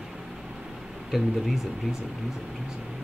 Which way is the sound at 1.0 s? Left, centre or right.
Centre.